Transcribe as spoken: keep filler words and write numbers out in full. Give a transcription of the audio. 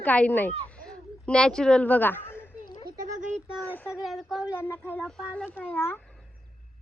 काही नाही, नॅचरल बघा. इथं बघा, इथं सगळ्या कोंबड्यांना खायला पालक आहे हा.